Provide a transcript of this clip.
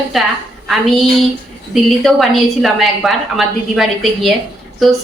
আমি দিল্লিতেও বানিয়েছিলাম একবার আমার দিদি বাড়িতে গিয়ে। তো।